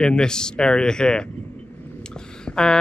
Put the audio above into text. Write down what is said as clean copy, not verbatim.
In this area here.